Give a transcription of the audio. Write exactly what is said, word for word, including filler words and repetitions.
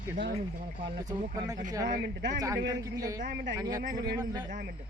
दहा मिनिटं मला कॉल. त्याचं उत्पन्न किती आलं? दहा मिनिटं, दहा मिनिटं त्याचं अंतर किती आहे? दहा मिनिटं आणि या तुरीमधलं दहा मिनिटं.